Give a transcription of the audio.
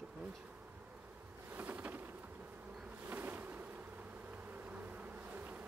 Przypiąć.